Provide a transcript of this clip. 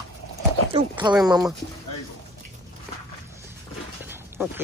Oh, Chloe, Mama. Okay.